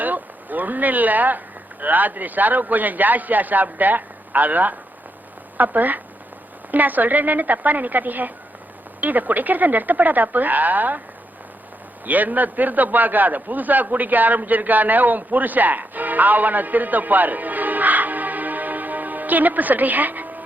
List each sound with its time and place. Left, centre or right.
0.0 s a man's voice: right
12.0 s a man's voice: right